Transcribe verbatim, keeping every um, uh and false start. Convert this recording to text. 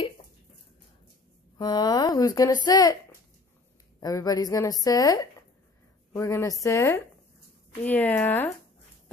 Huh? Who's gonna sit? Everybody's gonna sit? We're gonna sit? Yeah.